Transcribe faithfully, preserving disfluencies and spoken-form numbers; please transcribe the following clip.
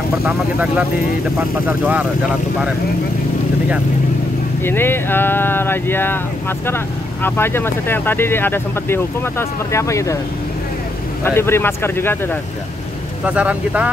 Yang pertama kita gelar di depan Pasar Johar, Jalan Tuparev. Demikian. Ini uh, razia masker apa aja maksudnya yang tadi ada sempat dihukum atau seperti apa gitu? Kan diberi masker juga tuh, Dan. Ya. Sasaran kita.